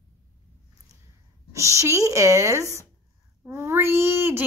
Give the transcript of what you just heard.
She is reading.